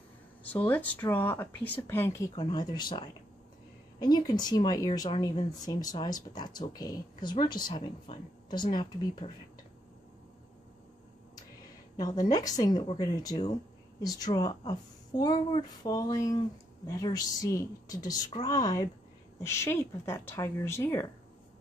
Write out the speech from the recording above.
So let's draw a piece of pancake on either side. And you can see my ears aren't even the same size, but that's okay, because we're just having fun. It doesn't have to be perfect. Now the next thing that we're going to do is draw a forward falling letter C to describe the shape of that tiger's ear.